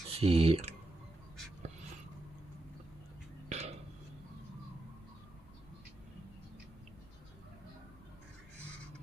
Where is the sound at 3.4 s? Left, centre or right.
Right.